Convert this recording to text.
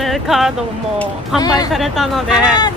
カードも販売されたので。